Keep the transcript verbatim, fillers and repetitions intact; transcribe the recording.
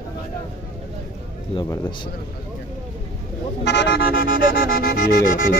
ज़बरदस्त। ये देखें।